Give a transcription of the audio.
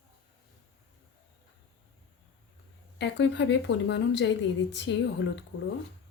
একইভাবে পরিমাণ অনুযায়ী দিয়ে দিচ্ছি হলুদ গুঁড়ো।